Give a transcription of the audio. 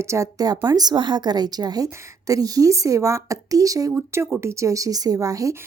त्याच्यात ते आपण स्वाहा करायचे आहेत. तर ही सेवा अतिशय उच्च कोटीची अशी सेवा आहे.